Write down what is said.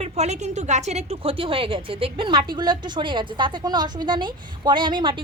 ফলে কিন্তু গাছের একটু ক্ষতি হয়ে গেছে, দেখবেন মাটিগুলো একটু সরে গেছে, তাতে কোনো অসুবিধা নেই, পরে আমি মাটি।